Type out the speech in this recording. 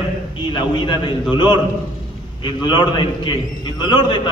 Y la huida del dolor. ¿El dolor del qué? El dolor de